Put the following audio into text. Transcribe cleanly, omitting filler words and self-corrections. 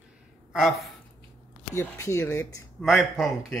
of You peel it. My pumpkin.